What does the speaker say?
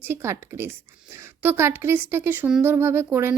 কাটক্রিজ। তো কাটক্রিজটাকে সুন্দরভাবে করে।